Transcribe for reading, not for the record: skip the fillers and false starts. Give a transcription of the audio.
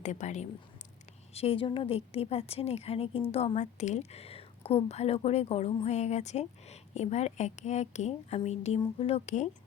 পারে। সেই জন্য দেখতেই পাচ্ছেন এখানে কিন্তু আমার তেল খুব ভালো করে গরম হয়ে গেছে। এবার একে একে আমি ডিমগুলোকে